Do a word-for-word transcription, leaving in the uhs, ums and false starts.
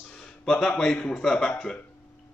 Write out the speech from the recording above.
But that way you can refer back to it.